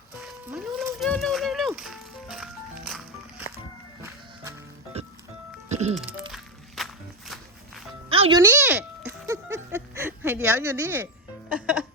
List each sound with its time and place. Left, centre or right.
0.2 s music: centre
4.9 s music: right
6.3 s walk: centre
8.1 s a sound: centre